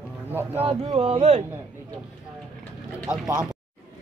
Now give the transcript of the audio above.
Not Blue Army.